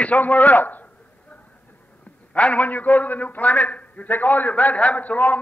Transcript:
Somewhere else. And when you go to the new climate, you take all your bad habits along.